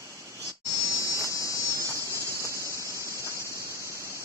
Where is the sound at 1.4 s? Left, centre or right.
Left.